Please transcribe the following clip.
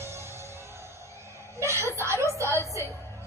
मैं हजारों साल से।